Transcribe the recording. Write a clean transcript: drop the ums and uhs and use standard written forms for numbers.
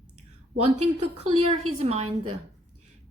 Wanting to clear his mind.